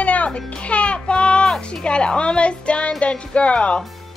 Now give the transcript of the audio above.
Out the cat box. You got it almost done, don't you, girl?